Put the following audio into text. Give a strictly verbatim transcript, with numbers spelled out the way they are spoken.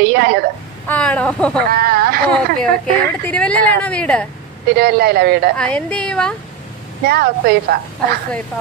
ചെയ്യാഞ്ഞത്. ആണോ? Okay okay. ഇവിടെ തിരുവല്ലയിലാണോ വീട്? തിരുവല്ലയിലാ വീട്. ആ, എന്ത് ചെയ്യുവാ? ഞാൻ ഹൗസ് വൈഫാ. House wife.